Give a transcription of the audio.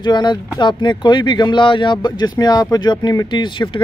जो है ना आपने कोई भी गमला या जिसमें आप जो अपनी मिट्टी शिफ्ट।